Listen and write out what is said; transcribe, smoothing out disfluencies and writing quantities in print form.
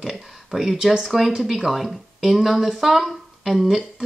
But you're just going to be going in on the thumb and knit the